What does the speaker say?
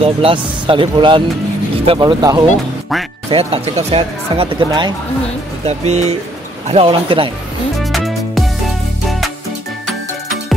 12 hari bulan kita baru tahu. Saya tak cakap saya sangat terkenai, tetapi ada orang kenai.